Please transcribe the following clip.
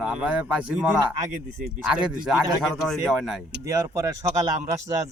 আমরা পাইছি মরা। আগে দিছে, আগে দিছে, আগে ছাড়া তো দেওয়া নাই। দেওয়ার পরে সকালে আমরা।